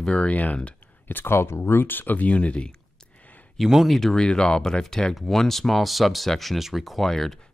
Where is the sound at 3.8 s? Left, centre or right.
Centre.